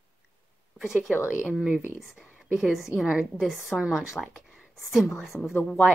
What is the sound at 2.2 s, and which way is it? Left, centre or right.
A woman's voice, centre.